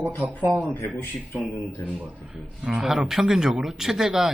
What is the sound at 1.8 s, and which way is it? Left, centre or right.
A man's voice, right.